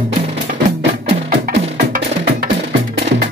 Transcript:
(no speech)